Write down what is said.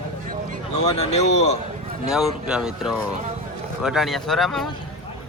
ગવાના 90. 90 રૂપિયા મિત્રો. વટાણિયા સોરામાં.